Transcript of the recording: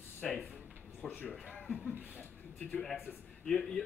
Safe, for sure, to access.